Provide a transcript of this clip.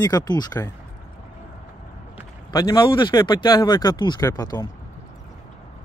Катушкой. Поднимай удочкой и подтягивай катушкой потом.